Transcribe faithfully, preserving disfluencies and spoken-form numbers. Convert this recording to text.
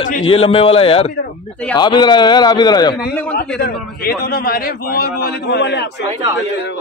ये लंबे वाला है यार, आप इधर आ जाओ यार, आप इधर आ जाओ। ये दोनों हमारे, वो और वो वाले तुम्हारे।